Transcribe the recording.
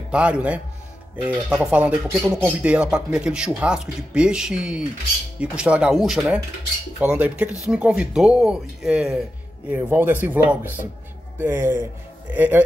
Comentário, né? Tava falando aí por que que eu não convidei ela pra comer aquele churrasco de peixe e costela gaúcha, né? Falando aí, por que que você me convidou, Valdeci Vlogs?